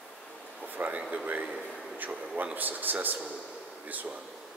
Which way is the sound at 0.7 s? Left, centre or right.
Right.